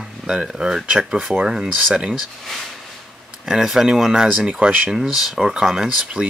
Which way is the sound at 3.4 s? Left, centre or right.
Centre.